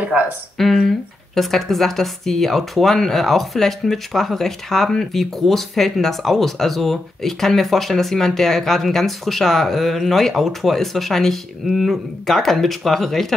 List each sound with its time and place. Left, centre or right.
0.1 s speech: right
0.6 s speech: centre